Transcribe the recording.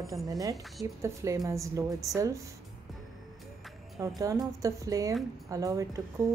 A minute, keep the flame as low itself. Now turn off the flame, allow it to cool.